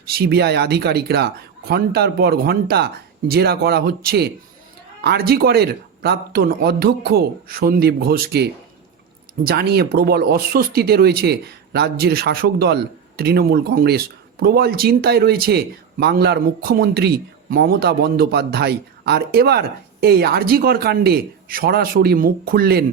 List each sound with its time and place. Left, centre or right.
0.1 s speech: right